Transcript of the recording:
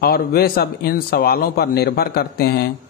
और वे सब इन सवालों पर निर्भर करते हैं।